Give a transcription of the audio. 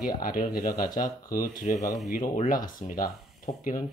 아래로 내려가자 그 두레박은 위로 올라갔습니다. 토끼는